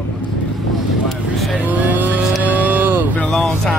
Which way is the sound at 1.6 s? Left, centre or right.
Right.